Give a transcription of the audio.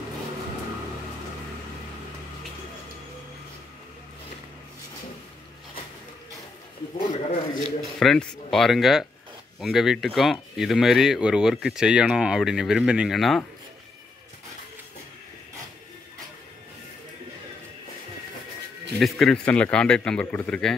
Friends பாருங்கள், உங்கள் வீட்டுக்கும் இதுமாரி ஒரு ஒர்க்கு செய்யணும் அப்படின்னு விரும்பினீங்கன்னா டிஸ்கிரிப்ஷனில் கான்டாக்ட் நம்பர் கொடுத்துருக்கேன்.